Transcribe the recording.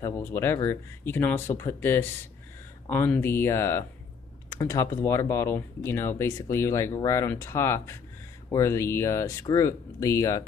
Pebbles, whatever. You can also put this on top of the water bottle, you know, basically like right on top where the